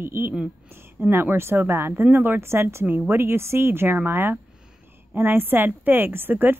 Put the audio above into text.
Eaten, and that were so bad. Then the Lord said to me, What do you see, Jeremiah? And I said, Figs, the good